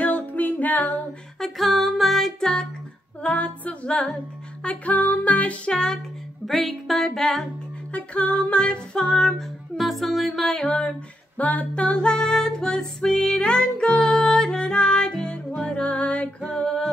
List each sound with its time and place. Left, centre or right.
0.0 s music: left
1.4 s music: centre
3.2 s music: left
4.6 s music: left
5.7 s music: centre
6.4 s music: centre
7.9 s music: left; by 10.7 s centre
11.3 s music: left